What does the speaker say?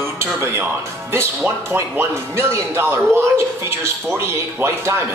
Tourbillon. This $1.1 million watch features 48 white diamonds.